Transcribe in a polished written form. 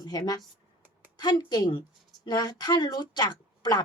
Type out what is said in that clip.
เห็นไหม ท่านเก่งนะท่านรู้จักปรับ